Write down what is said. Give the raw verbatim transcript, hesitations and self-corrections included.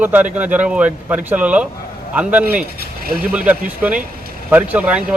తారీఖున జరగబోయే పరీక్షలలో అందరినీ ఎలిజిబుల్గా తీసుకొని పరీక్షలు రాయించ.